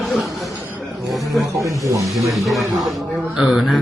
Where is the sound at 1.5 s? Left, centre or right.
Right.